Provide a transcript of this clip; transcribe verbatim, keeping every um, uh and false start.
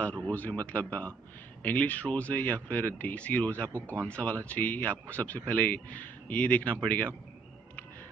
रोज़ है, मतलब इंग्लिश रोज़ है या फिर देसी रोज़ है, आपको कौन सा वाला चाहिए, आपको सबसे पहले ये देखना पड़ेगा।